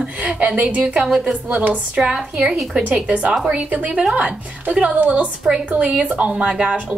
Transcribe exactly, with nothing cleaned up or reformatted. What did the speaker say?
And they do come with this little strap here. You could take this off or you could leave it on. Look at all the little sprinklies. Oh my gosh,